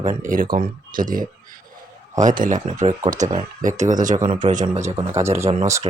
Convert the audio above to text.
এরকম যদি হয় তাহলে আপনি প্রয়োগ করতে পারেন। ব্যক্তিগত যে কোনো প্রয়োজন বা যে কোনো কাজের জন্য।